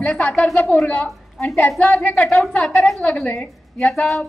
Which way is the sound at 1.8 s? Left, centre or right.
Left.